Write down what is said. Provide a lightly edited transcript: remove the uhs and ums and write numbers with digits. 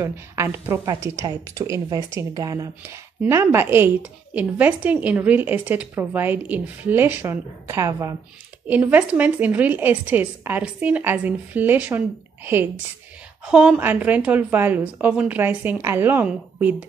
And property types to invest in Ghana. Number 8, investing in real estate provide inflation cover. Investments in real estate are seen as inflation hedge. Home and rental values often rising along with